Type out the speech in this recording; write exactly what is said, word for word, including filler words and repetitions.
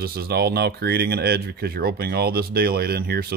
This is all now creating an edge because you're opening all this daylight in here. So